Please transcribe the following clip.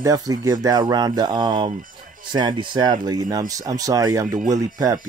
Definitely give that round to Sandy Saddler. You know, I'm sorry, I'm the Willie Pep.